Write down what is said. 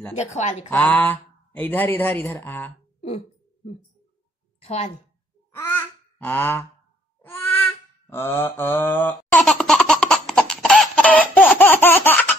दे खवा दे, खवा। आ इधर इधर इधर आ। खवा दे। आ। अ।